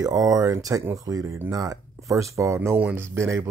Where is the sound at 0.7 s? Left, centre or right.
Right.